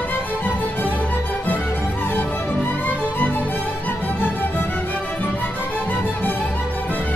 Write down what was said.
(no speech)